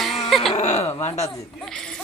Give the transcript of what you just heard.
మంటది.